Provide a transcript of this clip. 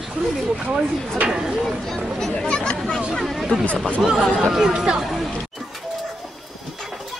Itu bisa pas mau.